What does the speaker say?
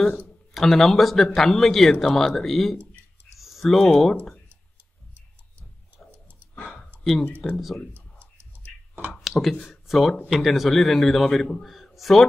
அந்த நம்பர்ஸோட தன்மைக்கு ஏற்ற மாதிரி ஃப்ளோட் இன்ட்னு சொல்லி, ஓகே, ஃப்ளோட் இன்ட்னு சொல்லி ரெண்டு விதமாக பிரிப்போம். ஃப்ளோட்.